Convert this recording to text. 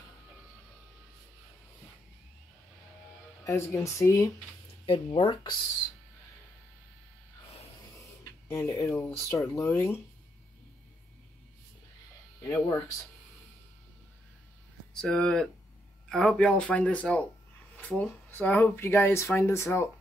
As you can see, it works, and it'll start loading, and it works. So I hope y'all find this helpful. So I hope you guys find this